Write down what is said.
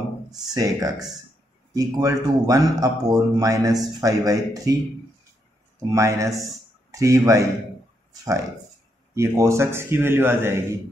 Sec x equal to 1 upon -5/3, तो -3/5, ये cos x की वैल्यू आ जाएगी।